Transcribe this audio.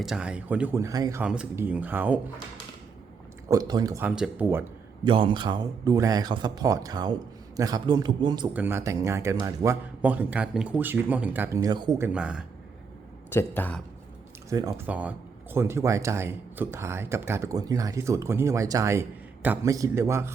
ใจ คนที่คุณให้ความรู้สึกดีของเขา อดทนกับความเจ็บปวด ยอมเขาดูแลเขา support เขานะครับร่วมทุกข์ร่วมสุขกันมาแต่งงานกันมา หรือว่ามองถึงการเป็นคู่ชีวิตมองถึงการเป็นเนื้อคู่กันมาเจ็ดดาบ Seven of Swords คนที่ไว้ใจสุดท้ายกลับกลายเป็นคนที่ร้ายที่สุด คนที่ไว้ใจกลับไม่คิดเลยว่า